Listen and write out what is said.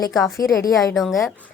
Coffee ready ஆகிடுங்க.